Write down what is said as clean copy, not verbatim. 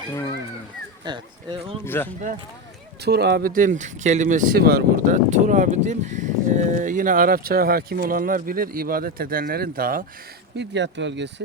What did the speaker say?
Evet. Onun dışında Tur Abidin kelimesi var burada. Tur Abidin yine Arapça hakim olanlar bilir, ibadet edenlerin dağı. Midyat bölgesi.